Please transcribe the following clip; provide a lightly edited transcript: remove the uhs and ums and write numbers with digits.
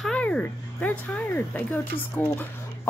Tired. They're tired. They go to school.